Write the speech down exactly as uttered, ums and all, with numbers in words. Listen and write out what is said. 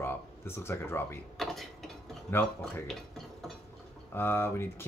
Drop. This looks like a droppy. Nope. Okay, good. Uh, we need